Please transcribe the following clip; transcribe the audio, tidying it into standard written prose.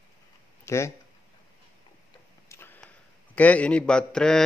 Oke, ini baterai